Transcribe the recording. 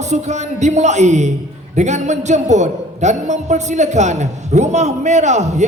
Sukan dimulai dengan menjemput dan mempersilakan Rumah Merah.